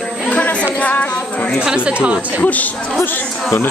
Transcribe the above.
Conas atá? Conas atá tú? Conas.